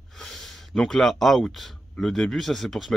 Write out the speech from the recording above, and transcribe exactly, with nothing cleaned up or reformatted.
Donc là, out, le début, ça c'est pour se mettre.